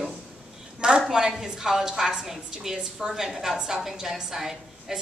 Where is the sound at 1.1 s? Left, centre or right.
Centre.